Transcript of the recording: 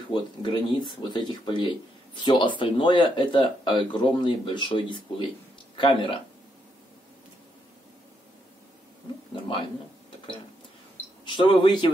Вот границ вот этих полей. Все остальное — это огромный большой дисплей. Камера. Ну, нормальная такая. Чтобы выйти